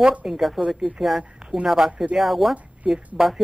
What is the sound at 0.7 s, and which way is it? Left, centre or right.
Speech, centre.